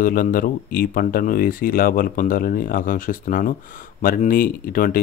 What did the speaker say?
రైతులందరూ ఈ పంటను వేసి లాభాలు పొందాలని ఆకాంక్షిస్తున్నాను. మరిన్ని ఇటువంటి.